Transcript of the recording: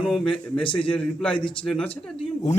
মেসেজের রিপ্লাই দিচ্ছিলেন না, সেটা ডিএম।